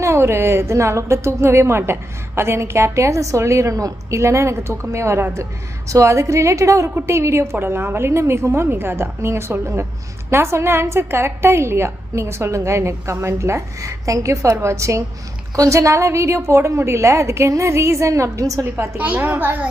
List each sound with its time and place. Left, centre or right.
0.0 s a woman's voice: right
18.9 s a woman's voice: right